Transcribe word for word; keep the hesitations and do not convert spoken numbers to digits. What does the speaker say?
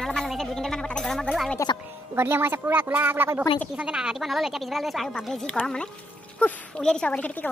অলপমান লৈছে, দুই কুইণ্টেলমান হ'ব। তাতে গৰমত গ'লো আৰু এতিয়া চাওক, গধূলি সময় হৈছে, পূৰা কোলা কোলা কৰি বৰষুণ আহিছে। টিউশ্যন যেন ৰাতিপুৱা নল'লো, এতিয়া পিছবেলা লৈ আছোঁ। আৰু বাপৰে, যি গৰম, মানে খুব উলিয়াই দিছোঁ। আৰু কি ক'ব।